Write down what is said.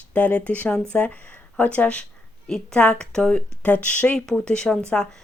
4000, chociaż i tak to te 3,5 tysiąca.